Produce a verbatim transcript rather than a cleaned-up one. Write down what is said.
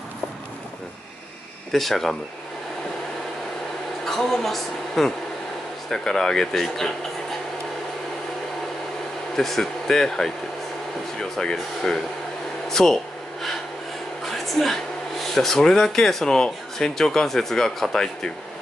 うん、でしゃがむ。顔はまっすぐ。うん。下から上げていく。で吸って吐いて、お尻を下げる。そう。これ辛い。だそれだけその仙腸関節が硬いっていう。